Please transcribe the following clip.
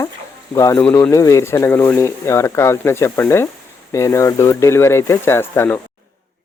గానుగ నూనె, వేరుశనగ నూనె ఎవరికి కావాల్సిన చెప్పండి, నేను డోర్ డెలివరీ అయితే చేస్తాను.